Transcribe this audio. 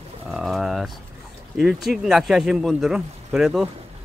일찍 낚시하신 분들은 그래도